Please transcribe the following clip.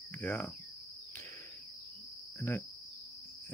Yeah. And